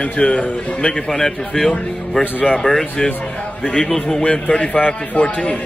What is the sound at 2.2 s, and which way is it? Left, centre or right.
Speech, left.